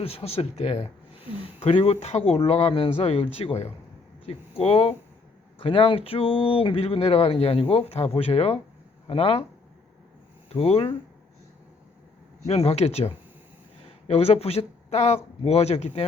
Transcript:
섰을 때 그리고 타고 올라가면서 이걸 찍어요. 찍고 그냥 쭉 밀고 내려가는 게 아니고 다 보셔요. 하나, 둘, 면 바뀌었죠. 여기서 붓이 딱 모아졌기 때문에.